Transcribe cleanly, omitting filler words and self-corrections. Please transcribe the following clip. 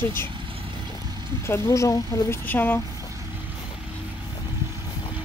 Przed burzą, robić to siano.